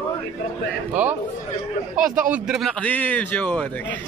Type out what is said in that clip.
أصدق ولد دربنا قديم شو هذاك.